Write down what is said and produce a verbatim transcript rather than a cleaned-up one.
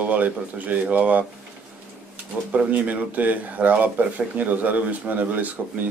Protože Jihlava od první minuty hrála perfektně dozadu, my jsme nebyli schopni.